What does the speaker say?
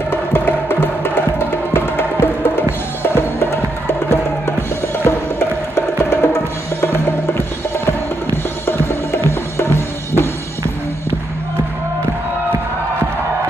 (no speech)